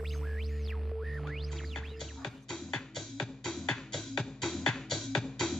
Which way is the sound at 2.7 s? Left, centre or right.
Centre.